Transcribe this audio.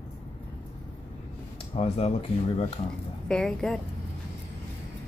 How is that looking, Rebecca? Very good.